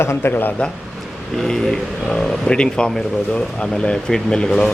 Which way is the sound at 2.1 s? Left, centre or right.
Centre.